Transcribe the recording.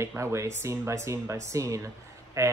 Make my way scene by scene by scene.